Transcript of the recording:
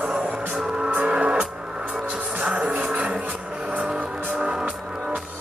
Just not if you can hear me.